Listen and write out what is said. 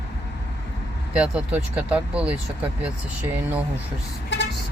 П'ята точка так болить, що капець, ще й ногу щось.